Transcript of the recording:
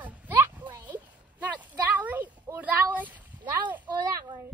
That way, not that way, or that way, that way, or that way.